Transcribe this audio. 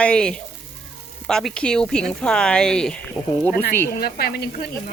บาร์บีคิวผิงไฟ โอ้โห ดูสิ แล้วไฟมันยังขึ้นอีก